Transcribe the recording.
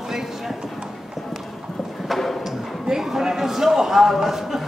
Beter zijn. Ik denk dat ik het zo halen.